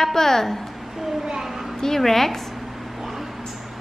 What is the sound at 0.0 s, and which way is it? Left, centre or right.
Speech, centre.